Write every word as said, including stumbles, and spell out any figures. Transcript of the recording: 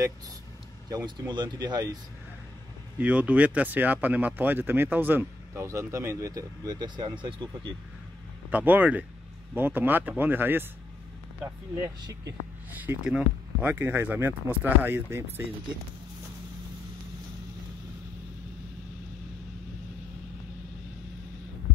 Que é um estimulante de raiz. E o Dueto S A para nematóide também tá usando? Tá usando também, Dueto, Dueto S A nessa estufa aqui. Tá bom, Erli? Bom tomate, bom de raiz? Tá filé, chique. Chique não? Olha que enraizamento, vou mostrar a raiz bem pra vocês aqui.